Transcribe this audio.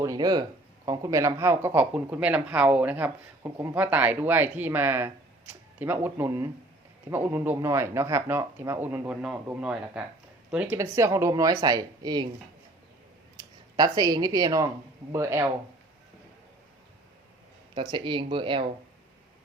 นี่เด้อของคุณแม่ลำเภาก็ขอบคุณคุณแม่ลำเภานะครับ คุณพ่อต่ายด้วยที่มา อุดหนุนโดมน้อยเนาะครับเนาะที่มาอุดหนุนโดมน้อยแล้วก็ตัวนี้จะเป็นเสื้อของโดมน้อยใส่เอง ตัดใส่เองนี่พี่น้องเบอร์ L ตัดใส่เองเบอร์ L